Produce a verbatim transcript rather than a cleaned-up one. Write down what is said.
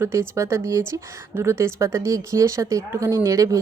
তেজপাতা দিয়েছি। দুটো তেজপাতা দিয়ে ঘিয়ের সাথে একটুখানি নেড়ে ভেজে।